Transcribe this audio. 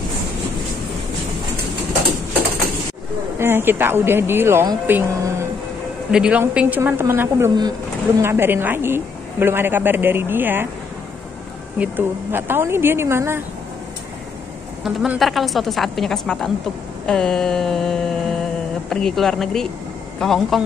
Nah, kita udah di Longping. Udah di Longping, cuman temen aku belum ngabarin lagi. Belum ada kabar dari dia. Gitu. Nggak tahu nih dia di mana. Teman-teman, ntar kalau suatu saat punya kesempatan untuk pergi ke luar negeri, ke Hong Kong.